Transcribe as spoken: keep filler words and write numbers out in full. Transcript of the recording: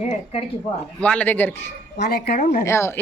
ఎక్కడికి పోవాలి? వాళ్ళ దగ్గరికి. వాళ్ళు ఎక్కడ ఉన్నారు? ఆ,